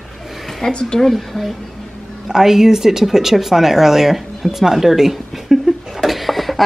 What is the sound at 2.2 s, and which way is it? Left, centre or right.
Speech, centre.